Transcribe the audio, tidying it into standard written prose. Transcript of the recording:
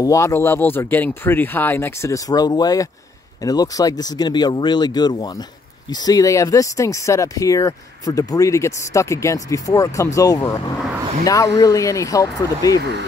Water levels are getting pretty high next to this roadway, and it looks like this is going to be a really good one. You see, they have this thing set up here for debris to get stuck against before it comes over. Not really any help for the beavers.